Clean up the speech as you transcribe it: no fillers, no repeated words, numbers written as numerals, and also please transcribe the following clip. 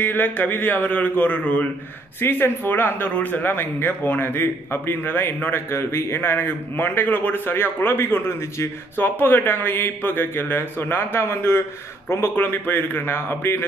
3ல கவிலி அவர்களுக்கு ஒரு rule, season 4ல அந்த ரூல்ஸ் எல்லாம் எங்கே போனது அப்படின்றதான் என்னோட கேள்வி. ஏன்னா எனக்கு மண்டைக்குள்ள போட்டு சரியாக குழம்பி கொண்டு இருந்துச்சு. ஸோ அப்போ கேட்டாங்களே, ஏன் இப்போ கேட்கல? ஸோ நான் தான் வந்து ரொம்ப குழம்பி போயிருக்கிறேன்னா அப்படின்னு.